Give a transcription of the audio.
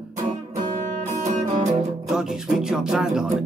Dodgy sweet shops and on